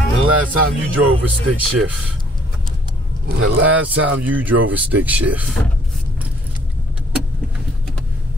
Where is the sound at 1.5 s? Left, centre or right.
Right.